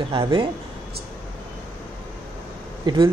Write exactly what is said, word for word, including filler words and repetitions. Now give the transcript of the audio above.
Have a it will.